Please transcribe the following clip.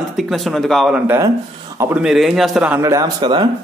Thickness ఉన్నది కావాలంటే అప్పుడు మీరు ఏం చేస్తారు, 100 amps కదా.